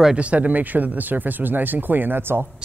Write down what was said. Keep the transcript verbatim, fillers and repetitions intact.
I just had to make sure that the surface was nice and clean, that's all.